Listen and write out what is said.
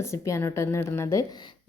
റെസിപ്പിയാണ് കേട്ടോ ഇന്ന് ഇടുന്നത്.